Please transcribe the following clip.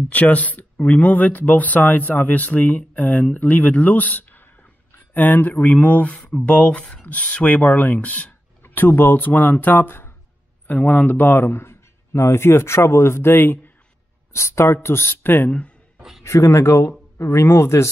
Just remove it, both sides obviously, and leave it loose, and remove both swaybar links. Two bolts, one on top and one on the bottom. Now if you have trouble, if they start to spin, if you're gonna go remove this